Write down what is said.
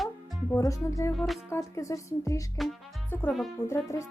Борошно для його розкатки зовсім трішки, цукрова пудра 3